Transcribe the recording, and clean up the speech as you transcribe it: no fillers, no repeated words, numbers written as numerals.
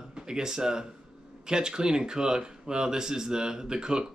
I guess catch, clean, and cook. Well, this is the cook.